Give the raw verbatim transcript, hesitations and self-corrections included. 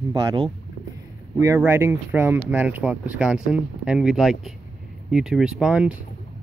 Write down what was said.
Bottle. We are writing from Manitowoc, Wisconsin, and we'd like you to respond.